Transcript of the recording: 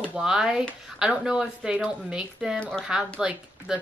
Why? I don't know if they don't make them or have like the